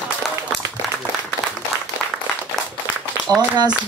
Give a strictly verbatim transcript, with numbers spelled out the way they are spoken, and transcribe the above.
Oraz